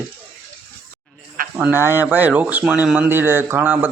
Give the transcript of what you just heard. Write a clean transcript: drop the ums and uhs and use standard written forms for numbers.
અને અહીંયા ભાઈ રૂક્ષ્મણી મંદિરે ઘણા બધા.